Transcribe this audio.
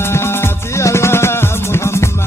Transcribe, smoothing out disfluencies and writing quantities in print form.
Ala Muhammad.